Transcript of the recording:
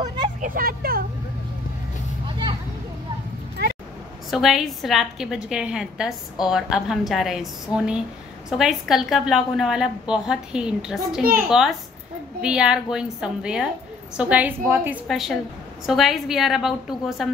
Bonus के साथ तो। सो गाइस रात के बज गए हैं 10 और अब हम जा रहे हैं सोने। सो गाइस कल का व्लॉग होने वाला बहुत ही interesting because we are going somewhere. So guys बहुत ही special. So guys we are about to go some.